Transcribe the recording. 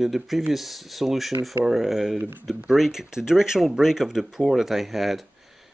The previous solution for the directional break of the pour that I had.